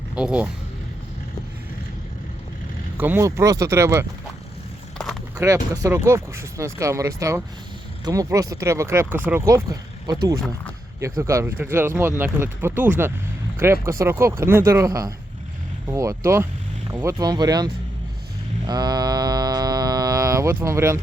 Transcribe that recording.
Ого. Кому просто треба крепка сороковка, щось не з камери став. Кому просто треба крепка сороковка, потужна, як то кажуть, як зараз модно казати, потужна, крепка сороковка, недорога. Вот, то вот вам варіант. Вот вам варіант.